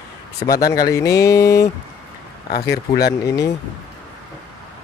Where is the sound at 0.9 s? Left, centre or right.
Centre.